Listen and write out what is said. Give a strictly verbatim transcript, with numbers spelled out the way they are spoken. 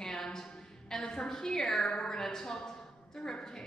And, and then from here, we're gonna tilt the rib cage.